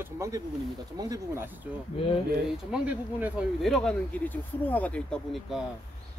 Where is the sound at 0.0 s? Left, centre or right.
Centre.